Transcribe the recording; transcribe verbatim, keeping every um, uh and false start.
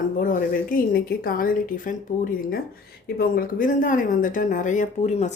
அன்போடு வரவேற்க. இன்றைக்கி காலையில் டிஃபன் பூரிங்க. இப்போ உங்களுக்கு விருந்தாளி வந்துட்டால் நிறைய பூரி மசாலா.